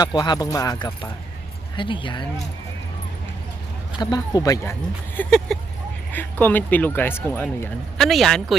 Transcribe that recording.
Ako habang maaga pa. Ano yan? Tabako ba yan? Comment below guys kung ano yan. Ano yan, kuya?